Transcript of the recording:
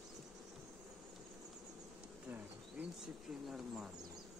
Так, в принципе, нормально.